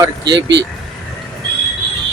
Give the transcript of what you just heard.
KP.